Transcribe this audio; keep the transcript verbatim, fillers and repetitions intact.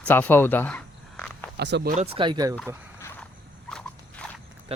चाफा होता, असं बरंच काही काय होतं. तर.